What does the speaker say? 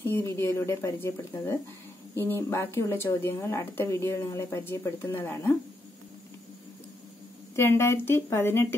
ഈ വീഡിയോയിലൂടെ പരിചയപ്പെടുത്തുന്നത്. ഇനി ബാക്കിയുള്ള ചോദ്യങ്ങൾ അടുത്ത വീഡിയോയിൽ നിങ്ങളെ പരിചയപ്പെടുത്തുന്നതാണ്. 2018.